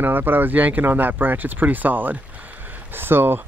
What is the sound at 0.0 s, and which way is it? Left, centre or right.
Speech, right.